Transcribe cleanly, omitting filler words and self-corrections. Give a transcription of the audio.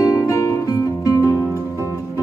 (no speech)